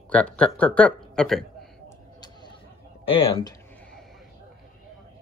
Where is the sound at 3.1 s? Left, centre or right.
Centre.